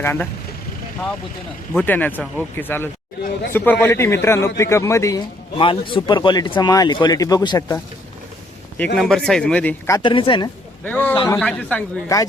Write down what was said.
कांदा? भुत्याण्याचा. ओके, चालेल. Super quality मित्रांनो, पिकअप मध्ये माल सुपर क्वालिटीचा माल आहे. क्वालिटी बघू शकता, एक नंबर साईज मध्ये. कातरणीच आहे ना? काय?